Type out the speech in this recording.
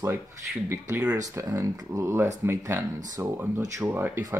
Like should be clearest and less maintenance. So I'm not sure if I